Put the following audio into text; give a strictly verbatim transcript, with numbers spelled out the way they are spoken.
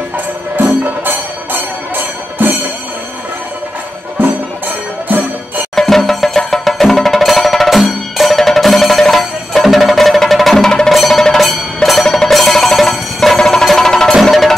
(no speech)